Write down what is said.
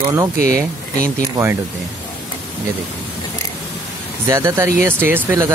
दोनों के 3-3 पॉइंट होते हैं। ये देखिए, ज़्यादातर ये स्टेज पे लगा।